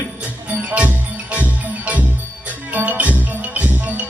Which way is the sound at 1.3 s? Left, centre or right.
Right.